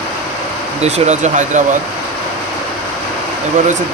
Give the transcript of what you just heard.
দেশীয় রাজ্য হায়দ্রাবাদ। এবার রয়েছে।